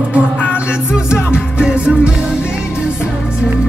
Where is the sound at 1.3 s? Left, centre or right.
Centre.